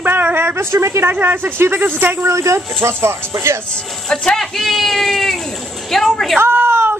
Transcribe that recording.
Better here, Mr. Mickey 1996. Do you think this is getting really good? It's Russ Fox, but yes. Attacking! Get over here! Oh,